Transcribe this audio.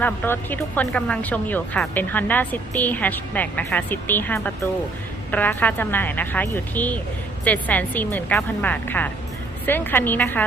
หรับรถที่ทุกคนกำลังชมอยู่ค่ะ เป็น Honda City Hatchback นะคะ City 5 ประตู ราคาจำหน่ายนะคะอยู่ที่ 749,000 บาทค่ะ ซึ่งคันนี้นะคะ